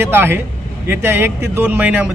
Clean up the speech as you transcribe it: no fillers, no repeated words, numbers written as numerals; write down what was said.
येत आहे. येत्या 1 ते 2 महिन्यामध्ये.